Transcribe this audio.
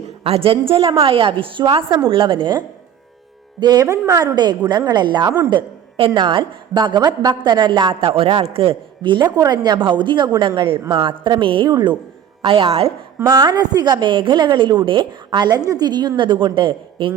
അചഞ്ചലമായ വിശ്വാസമുള്ളവന് ദേവന്മാരുടെ ഗുണങ്ങളെല്ലാം ഉണ്ട്. എന്നാൽ ഭഗവത് ഭക്തനല്ലാത്ത ഒരാൾക്ക് വില കുറഞ്ഞ ഭൗതിക ഗുണങ്ങൾ മാത്രമേയുള്ളൂ. അയാൾ മാനസിക മേഖലകളിലൂടെ അലഞ്ഞു തിരിയുന്നതുകൊണ്ട്.